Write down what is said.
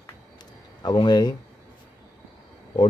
এবং এই।